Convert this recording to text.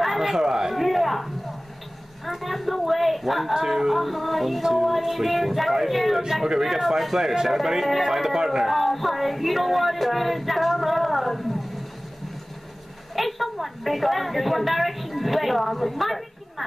Alright. Yeah. I am the way. 1, 2, 1, 2, 3, 4, 5 players. Okay, we got 5 players. Everybody, find a partner. You know what it is? Come on. Hey, someone. It's One Direction. Wait. My mixing.